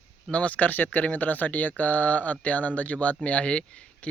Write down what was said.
नमस्कार शेतकरी मित्रांसाठी एक अति आनंदाची बातमी आहे की.